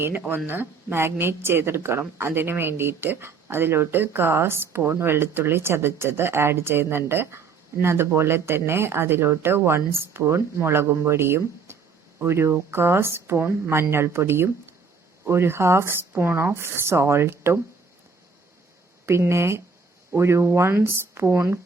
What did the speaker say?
ഒന്ന് മാഗ്നേറ്റ് ചെയ്തെടുക്കണം. അതിന് വേണ്ടിയിട്ട് അതിലോട്ട് 1/4 സ്പൂൺ വെളുത്തുള്ളി ചതച്ചത് ആഡ് ചെയ്യുന്നുണ്ട്. പിന്നെ അതുപോലെ തന്നെ അതിലോട്ട് 1 സ്പൂൺ മുളകും പൊടിയും ഒരു 1/4 സ്പൂൺ മഞ്ഞൾപ്പൊടിയും ഒരു half spoon of സോൾട്ടും പിന്നെ ഒരു 1 സ്പൂൺ.